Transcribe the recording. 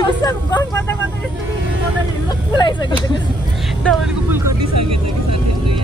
गफ गर्दा गर्दा यस्तो पुल आइसकेको छ। डबलको पुल कटिसकेको छ कि साथीहरू।